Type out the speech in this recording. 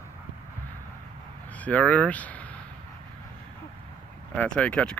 See that, Rivers? That's how you catch a